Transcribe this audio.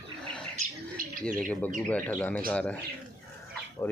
ये देखिए बग्गू बैठा दाने खा रहा है। और।